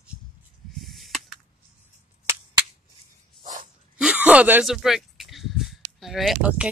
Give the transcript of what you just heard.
Oh, there's a brick. Alright, okay.